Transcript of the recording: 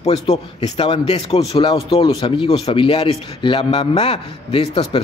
Supuesto, estaban desconsolados todos los amigos, familiares, la mamá de estas personas.